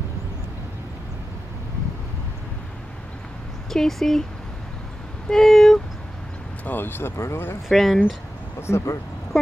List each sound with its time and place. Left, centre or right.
3.7 s speech: centre
5.3 s speech: centre
6.6 s speech: left
7.6 s speech: centre
8.5 s speech: left